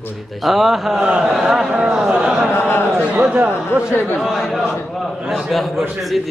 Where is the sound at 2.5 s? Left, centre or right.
Left.